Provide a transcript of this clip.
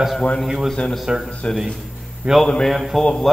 When he was in a certain city, behold, a man full of